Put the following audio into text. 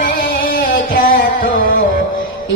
খ্যাত।